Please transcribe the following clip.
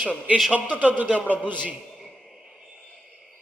এই শব্দটা যদি আমরা বুঝি।